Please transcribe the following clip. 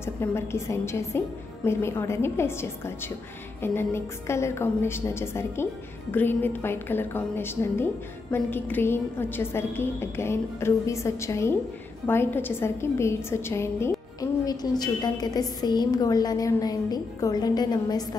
WhatsApp నెంబర్కి send చేసి మీరు మీ ఆర్డర్ని ప్లేస్ చేసుకోవచ్చు. అండ్ నా next colour combination వచ్చేసరికి green with white colour combination అండి. మనకి గ్రీన్ వచ్చేసరికి అగైన్ రూబీస్ వచ్చాయి, వైట్ వచ్చేసరికి బీడ్స్ వచ్చాయండి. అండ్ వీటిని చూడటానికి అయితే సేమ్ గోల్డ్ లానే ఉన్నాయండి. గోల్డ్ అంటే నమ్మేస్తారు.